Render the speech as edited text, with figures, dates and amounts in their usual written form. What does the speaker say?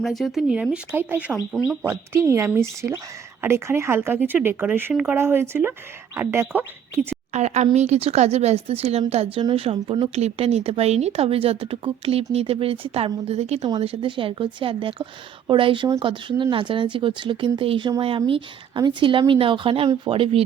আমরা যেহেতু নিরামিষ খাই, তাই সম্পূর্ণ পদটি নিরামিষ ছিল। আর এখানে হালকা কিছু ডেকোরেশন করা হয়েছিল। আর দেখো কিছু, আর আমি কিছু কাজে ব্যস্ত ছিলাম, তার জন্য সম্পূর্ণ ক্লিপটা নিতে পারিনি। তবে যতটুকু ক্লিপ নিতে পেরেছি তার মধ্যে থেকেই তোমাদের সাথে শেয়ার করছি। আর দেখো ওরা এই সময় কত সুন্দর নাচানাচি করছিল, কিন্তু এই সময় আমি ছিলামই না ওখানে, আমি পরে।